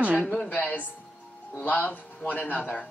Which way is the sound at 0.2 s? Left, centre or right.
Left.